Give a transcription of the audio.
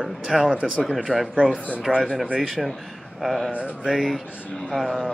Talent that's looking to drive growth and drive innovation, they